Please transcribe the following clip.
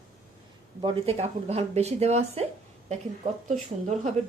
বডিতে কাপড় ভালো বেশি দেওয়া আছে। দেখেন কত সুন্দর হবে।